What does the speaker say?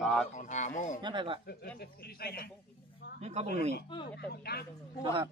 ตอน 5 โมง นั่นไปก่อน นี่เขาบอกหนุ่ยนะครับ